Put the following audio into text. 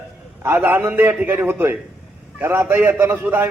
आज आनंद या ठिकाणी होतोय, कारण आता येताना सुद्धा.